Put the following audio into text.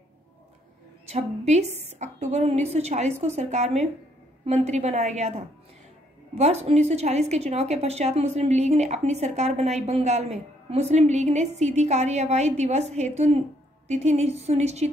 26 अक्टूबर 1946 को सरकार में मंत्री बनाया गया था। वर्ष 1946 के चुनाव के पश्चात मुस्लिम लीग ने अपनी सरकार बनाई। बंगाल में मुस्लिम लीग ने सीधी कार्यवाही दिवस हेतु तिथि सुनिश्चित।